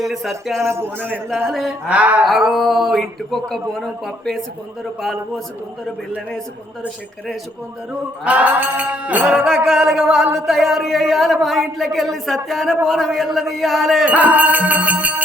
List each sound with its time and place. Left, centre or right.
0.0 s a man's voice: centre
0.6 s speech: right
0.9 s music: right
1.5 s a man's voice: centre
1.9 s mantra: centre
2.2 s a man's voice: centre
8.2 s mantra: centre
9.6 s mantra: centre
10.3 s a man's voice: centre
14.0 s music: centre